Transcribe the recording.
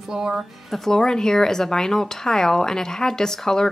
Floor. The floor in here is a vinyl tile and it had discolored